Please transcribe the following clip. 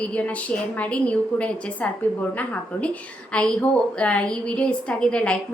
ವಿಡಿಯೋನ ಶೇರ್ ಮಾಡಿ, ನೀವು ಕೂಡ HSRP ಬೋರ್ಡ್ನ ಹಾಕೊಳ್ಳಿ. I hope ಈ ವಿಡಿಯೋ ಇಷ್ಟ ಆಗಿದ್ರೆ ಲೈಕ್.